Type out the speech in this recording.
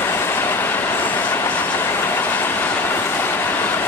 (no speech)